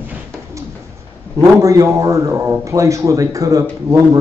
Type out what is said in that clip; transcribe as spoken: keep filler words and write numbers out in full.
lumber yard or a place where they cut up lumber.